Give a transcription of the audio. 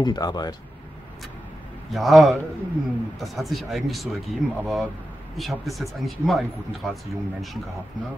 Jugendarbeit? Ja, das hat sich eigentlich so ergeben, aber ich habe bis jetzt eigentlich immer einen guten Draht zu jungen Menschen gehabt. Ne?